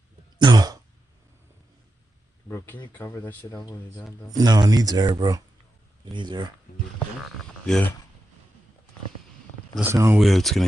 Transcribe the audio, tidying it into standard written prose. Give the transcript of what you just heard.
No. Bro, can you cover that shit up when you're done, though? No, it needs air, bro. It needs air. You need this? Yeah. That's the only way it's gonna.